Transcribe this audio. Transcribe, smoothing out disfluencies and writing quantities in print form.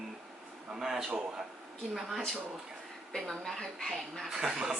มาม่าโชว์ครับ กินมาม่าโชว์ เป็นมาม่าที่แพงมากค่ะ